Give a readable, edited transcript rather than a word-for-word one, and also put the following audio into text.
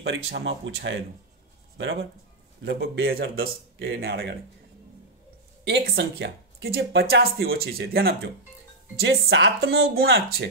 પરીક્ષામાં પૂછાયેલું, બરાબર, લગભગ 2010 કે એને આડગાળે. એક સંખ્યા કે જે 50થી ઓછી છે, ધ્યાન આપજો, જે 7નો ગુણાંક છે.